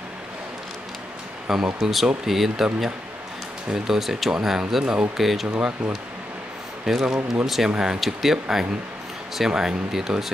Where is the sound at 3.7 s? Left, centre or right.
Centre.